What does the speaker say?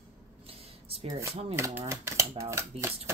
Spirit, tell me more about these.